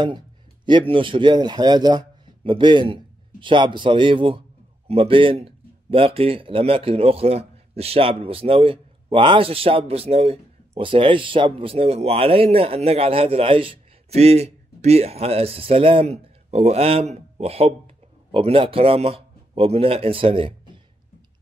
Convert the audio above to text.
يبنوا شريان الحياة ده ما بين شعب سراييفو وما بين باقي الأماكن الأخرى للشعب البوسنوي. وعاش الشعب البوسنوي وسيعيش الشعب البوسنوي، وعلينا أن نجعل هذا العيش في سلام ووئام وحب وبناء كرامة وبناء إنسانية.